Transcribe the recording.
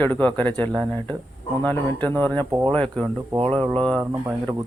എടുക്കും അക്കരെ ചെല്ലാനായിട്ട്. 3-4 മിനിറ്റ് എന്ന് പറഞ്ഞാൽ പോളയൊക്കെ ഉണ്ട്. പോള ഉള്ളത് കാരണം ഭയങ്കര.